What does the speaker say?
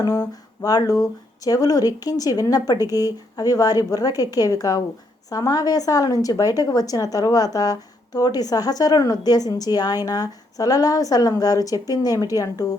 వాళ్ళు చెవులు రిక్కించి విన్నప్పటికీ అవి వారి బుర్రకెక్కేవి కావు. సమావేశాల నుంచి బయటకు వచ్చిన తరువాత తోటి సహచరులనుద్దేశించి ఆయన సల్లల్లాహు అలైహి వసల్లం గారు చెప్పిందేమిటి అంటూ.